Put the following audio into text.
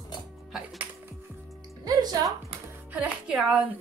هاي نرجع حنحكي عن.